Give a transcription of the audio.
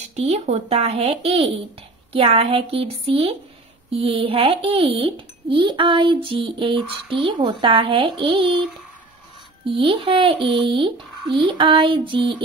होता है 8। क्या है किड्स ये? ये है 8। EIGHT होता है 8। ये है 8। EIGHT।